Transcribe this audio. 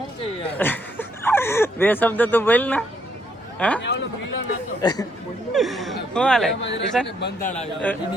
બે શબ્દ તું બોલ ને. હા, શું હાલે કિશન? બંધાણ આવી.